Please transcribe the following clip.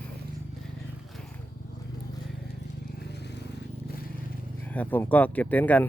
ครับผมก็เก็บเต็นท์กัน